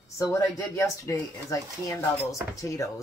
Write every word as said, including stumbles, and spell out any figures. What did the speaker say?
So what I did yesterday is I canned all those potatoes.